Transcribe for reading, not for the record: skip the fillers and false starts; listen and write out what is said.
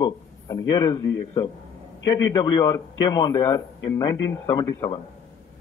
Book, and here is the excerpt. KTWR came on the air in 1977.